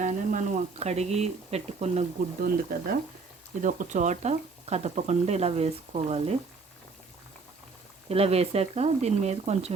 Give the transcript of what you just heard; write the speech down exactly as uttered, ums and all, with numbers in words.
మనం కడిగి పెట్టుకున్న గుడ్డు ఉంది కదా, ఇది ఒక చోట కదపకుండా ఇలా వేసుకోవాలి. ఇలా వేసాక దీని మీద కొంచెం.